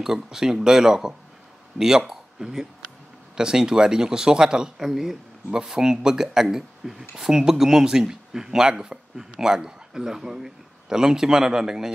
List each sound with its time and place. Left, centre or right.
0.0 s speech: centre